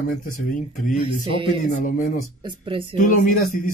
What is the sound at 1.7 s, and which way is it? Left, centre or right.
Speech, left.